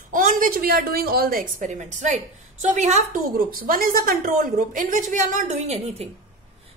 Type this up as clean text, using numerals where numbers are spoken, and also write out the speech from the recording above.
On which we are doing all the experiments, right? So we have two groups. One is the control group in which we are not doing anything.